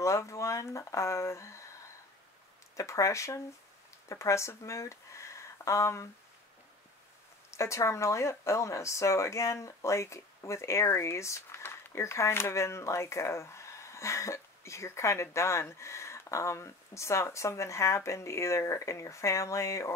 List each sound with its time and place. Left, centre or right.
0.0 s speech: left
2.7 s speech: left
7.5 s speech: left